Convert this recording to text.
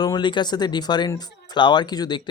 চন্দ্রমল্লিকার সাথে different flower কিছু দেখতে।